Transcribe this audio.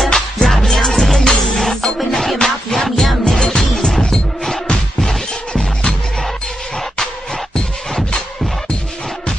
Drop down to your knees. Open up your mouth, yum, yum, nigga, eat.